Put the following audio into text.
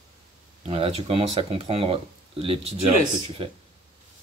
Voilà, tu commences à comprendre les petites erreurs que Tu laisses. Tu fais.